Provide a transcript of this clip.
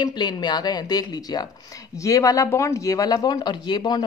Plane में आ गए हैं, देख लीजिए आप, ये वाला बॉन्ड, ये वाला बॉन्ड और ये बॉन्ड।